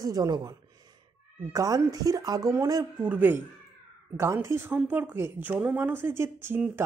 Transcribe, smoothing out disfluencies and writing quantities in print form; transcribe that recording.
জনগণ। গান্ধীর আগমনের পূর্বেই গান্ধী সম্পর্কে জনমানসের যে চিন্তা।